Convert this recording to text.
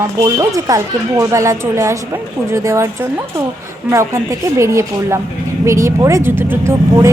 বললো যে কালকে ভোরবেলা চলে আসবেন পুজো দেওয়ার জন্য। তো আমরা ওখান থেকে বেরিয়ে পড়লাম। বেরিয়ে পড়ে জুতো টুতো পরে।